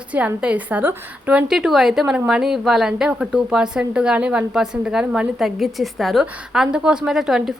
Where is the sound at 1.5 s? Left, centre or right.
Centre.